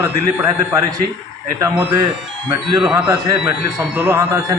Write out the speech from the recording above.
দিল্লি পাঠাইতে পারিছি। এটার মধ্যে মেটলিরও হাত আছে, মেটলির সমতলও হাত আছে।